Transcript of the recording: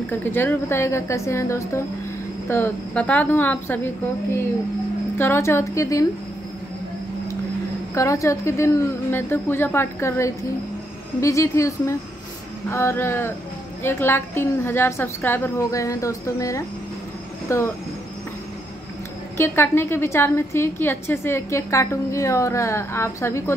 करके ज़रूर बताइएगा कैसे हैं दोस्तों। तो बता दूं आप सभी को कि करवा चौथ के दिन मैं तो पूजा पाठ कर रही थी, बिजी थी उसमें, और 1,03,000 सब्सक्राइबर हो गए हैं दोस्तों मेरा। तो केक काटने के विचार में थी कि अच्छे से केक काटूंगी और आप सभी को।